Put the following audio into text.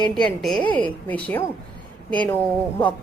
ఏంటి అంటే విషయం, నేను మొక్క.